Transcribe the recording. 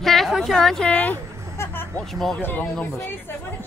Careful, Georgie. Watch them all get wrong numbers.